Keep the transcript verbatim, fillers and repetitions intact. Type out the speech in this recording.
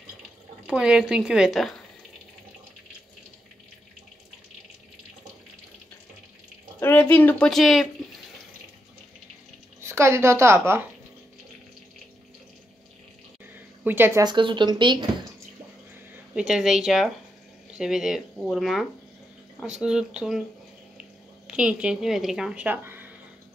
Pun direct în chiuvetă. Revin după ce scade toată apa. Uitați, a scăzut un pic. Uitați de aici, se vede urma. A scăzut un cinci centimetri, cam așa.